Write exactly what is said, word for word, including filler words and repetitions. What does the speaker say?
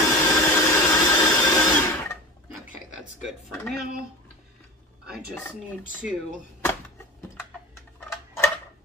Okay, that's good for now. I just need to